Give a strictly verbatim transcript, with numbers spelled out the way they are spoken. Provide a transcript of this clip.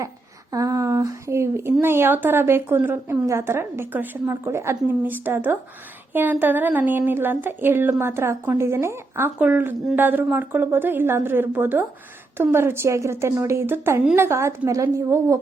ಇನ್ನು ಯಾವ ಥರ ಬೇಕು ಅಂದರೂ ನಿಮ್ಗೆ ಆ ಥರ ಡೆಕೋರೇಷನ್ ಮಾಡ್ಕೊಳ್ಳಿ, ಅದು ನಿಮ್ಮ ಇಷ್ಟ. ಅದು ಏನಂತಂದರೆ ನಾನು ಏನಿಲ್ಲ ಅಂತ ಎಳ್ಳು ಮಾತ್ರ ಹಾಕ್ಕೊಂಡಿದ್ದೀನಿ. ಹಾಕ್ಕೊಂಡಾದರೂ ಮಾಡ್ಕೊಳ್ಬೋದು, ಇಲ್ಲಾಂದ್ರೂ ಇರ್ಬೋದು. ತುಂಬ ರುಚಿಯಾಗಿರುತ್ತೆ ನೋಡಿ. ಇದು ತಣ್ಣಗಾದ್ಮೇಲೆ ನೀವು.